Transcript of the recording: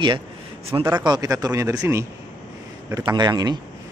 Ya. Sementara kalau kita turunnya dari sini, dari tangga yang ini,